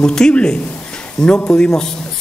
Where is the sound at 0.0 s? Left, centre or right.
Centre.